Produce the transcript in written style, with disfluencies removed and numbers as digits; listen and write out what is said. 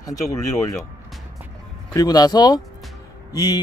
한쪽을 위로 올려. 그리고 나서 이